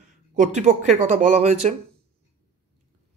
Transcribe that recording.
কর্তৃপক্ষের কথা বলা হয়েছে।